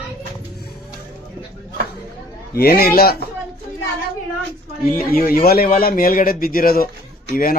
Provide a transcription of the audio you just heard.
ಏನೂ ಇಲ್ಲ ಇಲ್ಲಿ. ಇವಲ್ಲ ಮೇಲ್ಗಡೆ ಬಿದ್ದಿರೋದು ಇವೇನೋ.